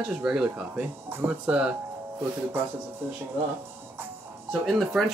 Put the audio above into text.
Not just regular coffee. And let's go through the process of finishing it off. So in the French